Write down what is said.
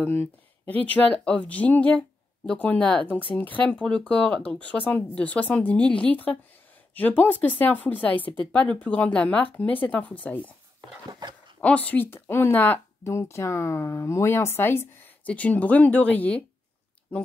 Ritual of Jing. Donc c'est une crème pour le corps, donc 60, de 70 ml. Je pense que c'est un full size. C'est peut-être pas le plus grand de la marque, mais c'est un full size. Ensuite, on a donc un moyen size. C'est une brume d'oreiller. Donc